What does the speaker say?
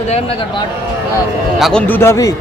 এখন দুধ হবে?